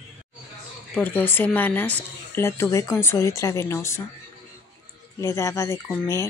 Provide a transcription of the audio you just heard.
Por 2 semanas la tuve con suero intravenoso. Le daba de comer.